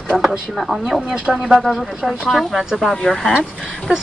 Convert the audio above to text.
Prosimy o nieumieszczanie bagażu w przejściu. Compartments above your head. The